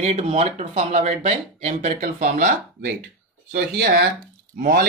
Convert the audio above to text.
Need molecular formula weight by empirical formula weight. So here